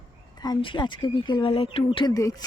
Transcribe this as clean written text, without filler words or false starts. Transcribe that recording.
তাই আমি আজকে বিকেলবেলা একটু উঠে দেখছি।